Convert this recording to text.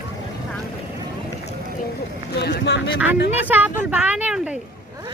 అన్ని షాపులు బాగానే ఉంటాయి.